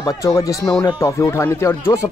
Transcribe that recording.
बच्चों का, जिसमें उन्हें ट्रॉफी उठानी थी और जो सब।